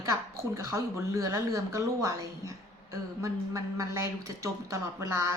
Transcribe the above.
กับคุณกับเขาอยู่บนเรือแล้วเรือมันก็รั่วอะไรอย่างเงี้ย เออ มันแลดูจะจมตลอดเวลา